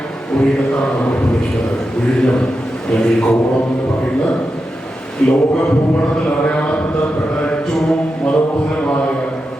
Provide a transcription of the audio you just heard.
ഒരിടത്താണ് നമ്മൾ നിൽക്കുന്നത്. വിഴിഞ്ഞം അല്ലെങ്കിൽ കോവളം എന്ന് പറയുന്ന ലോക ഭൂപടത്തിൽ അടയാളപ്പെടുത്തപ്പെട്ട ഏറ്റവും മനോഹരമായ.